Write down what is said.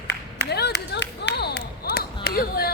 매우 늦었어. 어? 이게 뭐야?